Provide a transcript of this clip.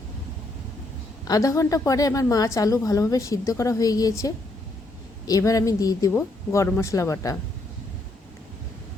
আধা ঘন্টা পরে আমার মাছ আলু ভালোভাবে সিদ্ধ করা হয়ে গিয়েছে। এবার আমি দিয়ে দেব গরম মশলা বাটা।